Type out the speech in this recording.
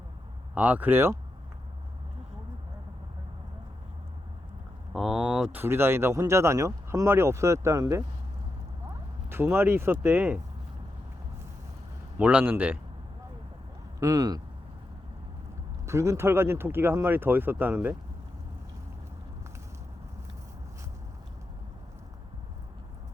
아, 그래요? 아, 둘이 다니다 혼자 다녀? 한 마리 없어졌다는데? 두 마리 있었대. 몰랐는데. 응. 붉은 털 가진 토끼가 한 마리 더 있었다는데?